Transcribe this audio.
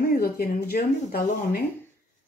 Ju do të jeni në gjendje të dalloni.